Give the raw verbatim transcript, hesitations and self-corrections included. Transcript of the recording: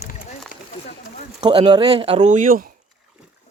Ko ano re, aruyo.